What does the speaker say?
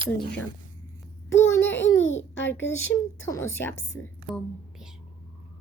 Diyeceğim. Bu oyunu en iyi arkadaşım Thanos yapsın. 1.